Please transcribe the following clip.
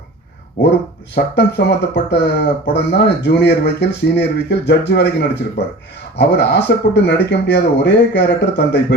ஒரு சட்டம் சம்மந்தப்பட்ட படம் தான் ஜூனியர் வக்கீல், சீனியர் வக்கீல், ஜட்ஜு வரைக்கும் நடிச்சிருப்பார். அவர் ஆசைப்பட்டு நடிக்க முடியாத ஒரே கேரக்டர் தந்தை.